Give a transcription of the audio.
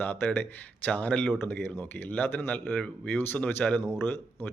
താത്തയുടെ ചാനലിലോട്ടൊന്ന് കയറി നോക്കി. എല്ലാത്തിനും നല്ല വ്യൂസ് എന്ന് വെച്ചാൽ 100,